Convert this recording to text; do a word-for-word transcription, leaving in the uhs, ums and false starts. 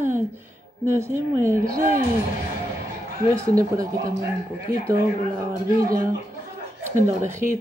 No se muerde. ¿Ves? Tiene por aquí también un poquito, por la barbilla, en la orejita.